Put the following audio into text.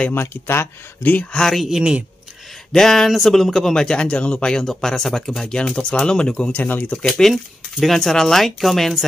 Tema kita di hari ini. Dan sebelum ke pembacaan, jangan lupa ya untuk para sahabat kebahagiaan untuk selalu mendukung channel YouTube Kevin dengan cara like, comment,